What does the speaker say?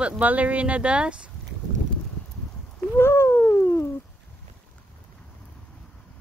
What ballerina does? Woo!